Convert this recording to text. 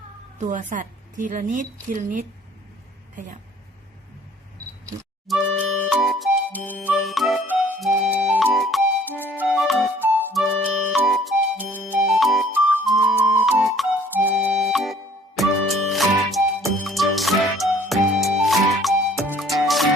ตัวสัตว์ทีละนิดทีละนิด ขยับ